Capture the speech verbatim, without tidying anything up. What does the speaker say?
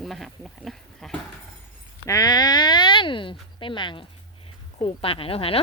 มาหับเนาะค่ะเนาะค่ะ นั่นไปหมั่ง ขู่ป่าเนาะค่ะเนาะ